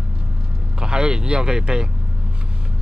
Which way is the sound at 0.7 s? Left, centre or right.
Right.